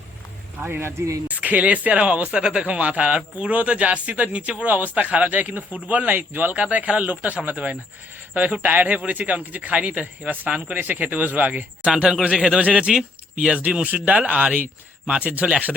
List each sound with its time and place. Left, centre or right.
0.6 s a man's voice: right
1.3 s speech: right
12.2 s speech: centre